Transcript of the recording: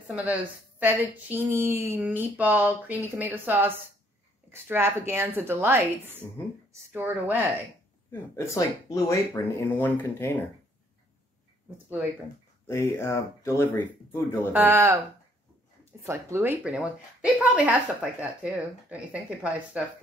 Some of those fettuccine meatball creamy tomato sauce extravaganza delights stored away. Yeah, it's like Blue Apron in one container. What's Blue Apron? The delivery, food delivery. Oh, it's like Blue Apron. They probably have stuff like that too, don't you think? They probably have stuff.